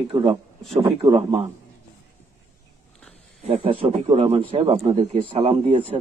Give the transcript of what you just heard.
Shafiqur Rahman, doctor Shafiqur Rahman সাহেব আপনাদেরকে সালাম দিয়েছেন।